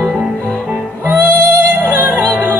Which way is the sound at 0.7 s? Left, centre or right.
Right.